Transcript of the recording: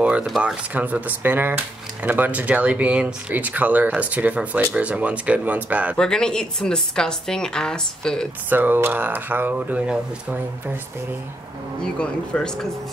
The box comes with a spinner and a bunch of jelly beans. Each color has two different flavors, and one's good, one's bad. We're going to eat some disgusting ass food. So, how do we know who's going first, baby? You going first, because it's